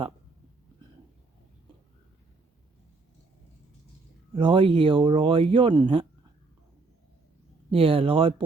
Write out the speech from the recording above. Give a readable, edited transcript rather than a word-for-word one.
รอยเหี่ยวรอยย่นฮะ เนี่ยรอย